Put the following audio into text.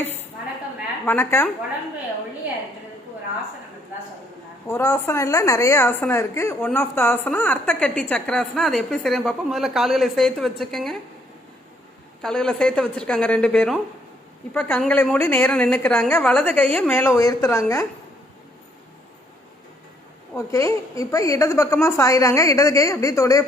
வணக்கம் மேம். வணக்கம். உடம்பு ஒல்லியா இருக்கிறதுக்கு ஒரு ஆசனம் இருந்தா சொல்லுங்க மேம். ஒரு ஆசனம் இல்லை, நிறைய ஆசனம் இருக்குது. One of the ஆசனம் அர்த்தக்கட்டி சக்கராசனம். அது எப்படி சரியா பார்ப்போம். முதல்ல கால்களை சேர்த்து வச்சுக்கோங்க. கால்களை சேர்த்து வச்சுருக்காங்க ரெண்டு பேரும். இப்போ கண்களை மூடி நேரம் நின்றுக்கிறாங்க. வலது கையை மேலே உயர்த்துறாங்க. ஓகே, இப்போ இடது பக்கமாக சாயிறாங்க. இடது கை அப்படியே தொடைய.